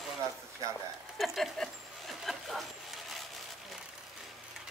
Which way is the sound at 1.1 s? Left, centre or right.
Centre.